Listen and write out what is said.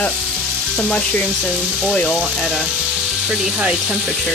Up some mushrooms in oil at a pretty high temperature.